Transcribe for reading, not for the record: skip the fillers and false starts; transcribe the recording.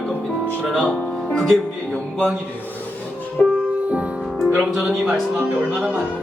겁니다. 그러나 그게 우리의 영광이래요, 여러분. 여러분, 저는 이 말씀 앞에 얼마나 많이